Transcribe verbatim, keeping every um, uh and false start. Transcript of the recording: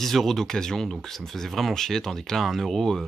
dix euros d'occasion, donc ça me faisait vraiment chier, tandis que là, un euro, euh,